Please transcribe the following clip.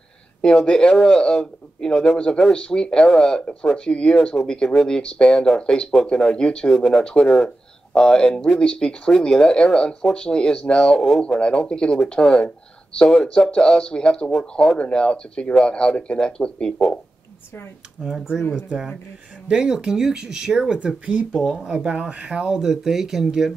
You know, the era of, you know, there was a very sweet era for a few years where we could really expand our Facebook and our YouTube and our Twitter and really speak freely. And that era, unfortunately, is now over, and I don't think it'll return. So it's up to us. We have to work harder now to figure out how to connect with people. That's right. I agree with that. Daniel, can you share with the people about how that they can get